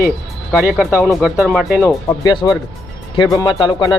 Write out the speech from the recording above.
કાર્યકર્તાઓનું ઘડતર માટેનો અભ્યાસ વર્ગ ખેડબ્રહ્મા તાલુકાના.